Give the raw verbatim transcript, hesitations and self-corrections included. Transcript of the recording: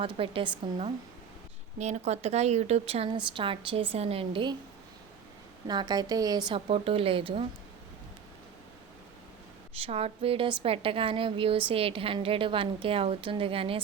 మూత పెట్టేసుకుందాం. నేను కొత్తగా YouTube channel start చేశానండి. నాకైతే ఏ సపోర్టు లేదు. షార్ట్ వీడియోస్ పెట్టగానే views eight hundred one K అవుతుంది కానీ.